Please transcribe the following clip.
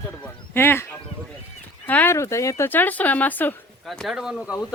હે, સારું, તો એ તો ચડશું, એમાં શું? ચડવાનું કા.